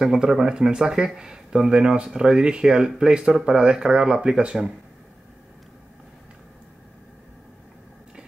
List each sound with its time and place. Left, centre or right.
0.0 s speech: centre